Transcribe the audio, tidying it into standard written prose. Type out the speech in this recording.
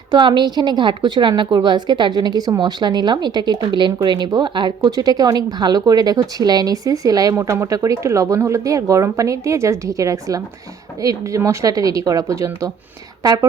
তো আমি এখানে ঘাট কচু রান্না করবো আজকে, তার জন্য কিছু মশলা নিলাম, এটাকে একটু ব্লেন্ড করে নিব। আর কচুটাকে অনেক ভালো করে দেখো ছিলাই নিছি, সেলাই মোটা মোটা করে একটু লবণ হলুদ দিয়ে আর গরম পানি দিয়ে জাস্ট ঢেকে রাখছিলাম এই মশলাটা রেডি করা পর্যন্ত। তারপর।